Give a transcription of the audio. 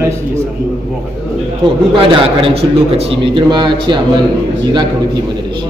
Shi ya samu borehole. To, duba da ƙarancin lokaci, mai girma ciyaman, me za ka rufe mana da shi?